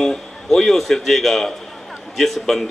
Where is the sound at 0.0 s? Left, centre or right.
Centre.